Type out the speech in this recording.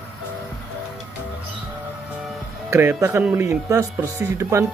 Kereta akan melintas persis di depan.